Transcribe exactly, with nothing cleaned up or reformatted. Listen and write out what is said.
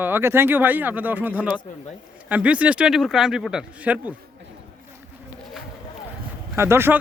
Okay, thank you ভাই, আপনাদের অসংখ্য ধন্যবাদ। আমি B C News twenty four crime reporter, Sherpur. হ্যাঁ দর্শক।